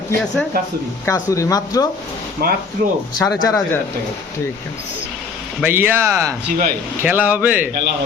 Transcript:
কি আছে? কাসুরি। কাসুরি মাত্র মাত্র 4,500। টাকা। ঠিক আছে ভাইয়া। জি ভাই। খেলা হবে? খেলা।